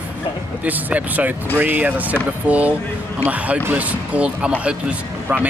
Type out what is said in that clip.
This is episode 3, as I said before. I'm a hopeless, called I'm a Hopeless Ramen.